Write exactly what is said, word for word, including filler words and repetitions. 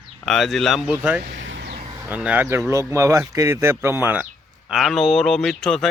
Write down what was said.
આ હજી લાંબુ થાય અને આગળ બ્લોગમાં વાત કરી તે પ્રમાણે આનો ઓરો મીઠો થાય.